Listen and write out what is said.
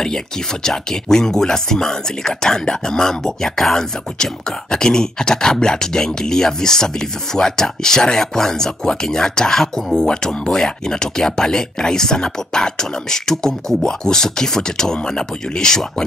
Ya kifo chake, wingu la simanzi likatanda na mambo yakaanza kuchemka. Lakini hata kabla hatujaingilia visa vilivyofuata, ishara ya kwanza kuwa Kenyatta hakumuua Tom Mboya inatokea pale rais anapopatwa na mshtuko mkubwa kuhusu kifo cha Tom anapojulishwa. Kwa